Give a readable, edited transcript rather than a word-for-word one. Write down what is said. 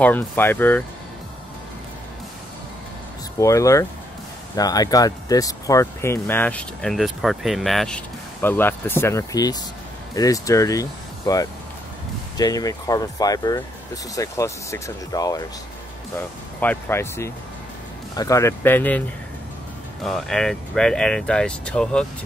Carbon fiber spoiler. Now I got this part paint matched and this part paint matched, but left the centerpiece. It is dirty, but genuine carbon fiber. This was like close to $600, so quite pricey. I got a Benin red anodized tow hook to